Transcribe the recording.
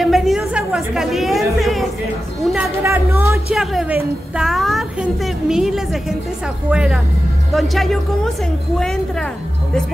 Bienvenidos a Aguascalientes, una gran noche a reventar, gente, miles de gentes afuera. Don Chayo, ¿cómo se encuentra?